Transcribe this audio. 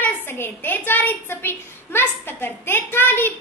घेते ज्वारीचं पीठ, मस्त करते थाली.